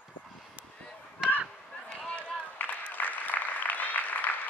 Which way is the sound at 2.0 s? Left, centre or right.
Left.